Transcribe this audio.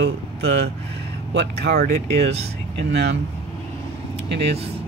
The what card it is in them. It is.